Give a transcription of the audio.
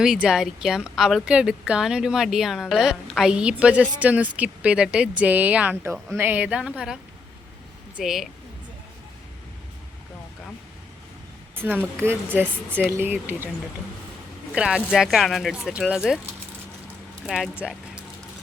വിചാരിക്കാം. അവൾക്ക് എടുക്കാനൊരു മടിയാണ്. ഐ ഇപ്പൊ ജസ്റ്റ് ഒന്ന് സ്കിപ്പ് ചെയ്തിട്ട് ജെ ആണ് കേട്ടോ. ഒന്ന് ഏതാണ് പറ? ജെ നോക്കാം. നമുക്ക് ജസ്റ്റ് ജെല്ലി കിട്ടിയിട്ടുണ്ട് കേട്ടോ. ക്രാക്ക് ജാക്ക് ആണ് എടുത്തിട്ടുള്ളത്. Crack Jack.